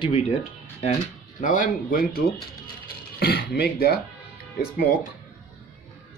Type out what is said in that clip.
Activated, and now I'm going to make the smoke.